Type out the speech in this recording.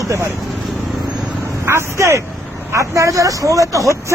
পারে। আজকে আপনারা যারা সমবেত হচ্ছে।